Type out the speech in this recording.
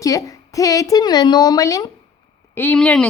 Ki teğetin ve normalin eğimlerinin.